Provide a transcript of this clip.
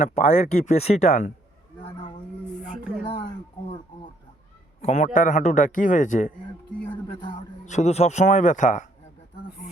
পায়ের কি পেশি টান? না না, ওই কোমরটা। কোমরটার হাঁটুটা কি হয়েছে? কি হয়েছে, ব্যথা। শুধু সব সময় ব্যথা? ব্যথা।